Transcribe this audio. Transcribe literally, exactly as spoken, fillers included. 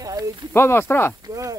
Pode mostrar?